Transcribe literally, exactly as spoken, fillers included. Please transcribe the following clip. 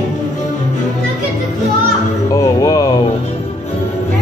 Look at the clock. Oh, wow.